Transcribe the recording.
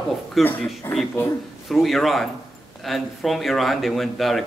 Of Kurdish people through Iran, and from Iran they went direct.